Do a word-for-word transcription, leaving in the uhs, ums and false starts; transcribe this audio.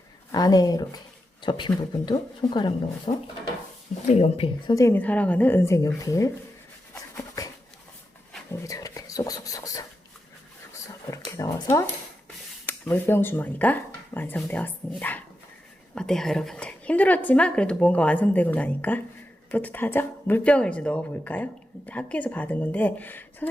안에 이렇게 접힌 부분도 손가락 넣어서 선생님 연필, 선생님이 사랑하는 은색 연필 이렇게 여기도 이렇게 쏙쏙쏙쏙 쏙쏙 이렇게 넣어서 물병 주머니가 완성되었습니다. 어때요, 여러분들? 힘들었지만 그래도 뭔가 완성되고 나니까 뿌듯하죠? 물병을 이제 넣어볼까요? 학교에서 받은 건데.